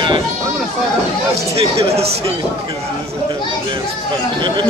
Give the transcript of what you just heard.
I'm gonna find out. He's taking a seat because he doesn't have a dance partner.